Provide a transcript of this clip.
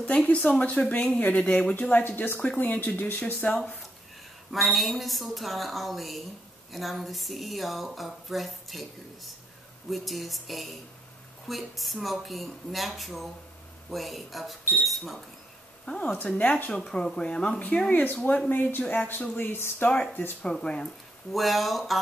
Thank you so much for being here today. Would you like to just quickly introduce yourself? My name is Sultana Ali, and I'm the CEO of Breathtakers, which is a quit smoking natural way of quit smoking. Oh, it's a natural program. I'm curious what made you actually start this program? Well,